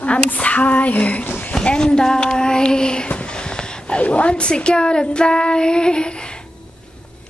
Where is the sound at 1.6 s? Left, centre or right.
Left.